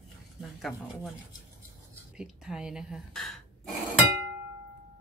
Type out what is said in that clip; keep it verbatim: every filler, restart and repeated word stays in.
นางกลับมาอ้วน พริกไทยนะคะ